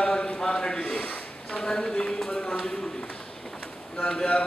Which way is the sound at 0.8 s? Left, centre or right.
Left.